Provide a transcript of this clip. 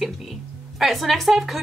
Skimpy. Alright, so next I have